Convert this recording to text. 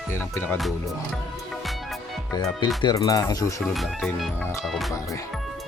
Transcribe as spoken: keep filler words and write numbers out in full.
Yan ang pinakadulo. Kaya filter na ang susunod natin, mga kakumpare.